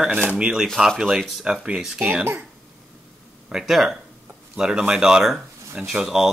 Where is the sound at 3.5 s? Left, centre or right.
Centre.